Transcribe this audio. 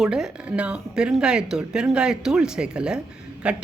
கூட நான் பெருங்காயத்தூள் சேர்க்கலை. கட்டி.